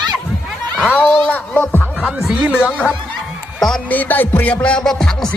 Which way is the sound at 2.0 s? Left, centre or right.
Centre.